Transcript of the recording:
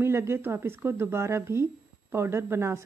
लगे तो आप इसको दोबारा भी पाउडर बना सकते।